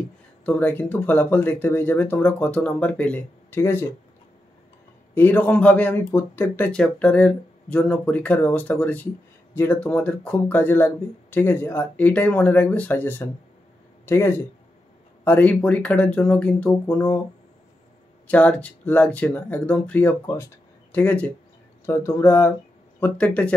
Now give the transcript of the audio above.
তোমরা কিন্তু ফলাফল দেখতে পেয়ে যাবে তোমরা কত নাম্বার পেলে, ঠিক আছে? এইরকমভাবে আমি প্রত্যেকটা চ্যাপ্টারের জন্য পরীক্ষার ব্যবস্থা করেছি, যেটা তোমাদের খুব কাজে লাগবে, ঠিক আছে? আর এইটাই মনে রাখবে সাজেশন, ঠিক আছে? আর এই পরীক্ষাটার জন্য কিন্তু কোনো চার্জ লাগছে না, একদম free of cost, ঠিক আছে? তো তোমরা প্রত্যেকটা।